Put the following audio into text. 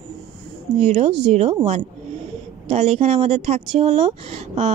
0 0 1। তাহলে এখানে আমাদের থাকছে হলো।